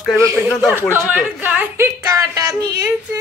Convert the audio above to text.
Subscriber পেয়েছিলাম, তাও পরিচিত। আমার গায়ে কাঁটা দিয়েছে।